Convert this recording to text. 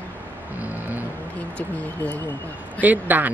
อืม บางทีมันจะมีเรืออยู่ป่ะ เอ๊ะด่าน